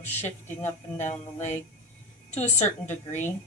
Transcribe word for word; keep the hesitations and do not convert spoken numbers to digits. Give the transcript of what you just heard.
Shifting up and down the leg to a certain degree.